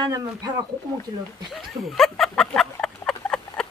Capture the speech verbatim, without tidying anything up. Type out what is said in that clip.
하나면 배가 콧구멍 찔러.